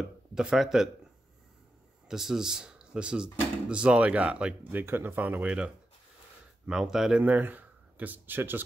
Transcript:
The fact that this is all they got. Like, they couldn't have found a way to mount that in there, because shit just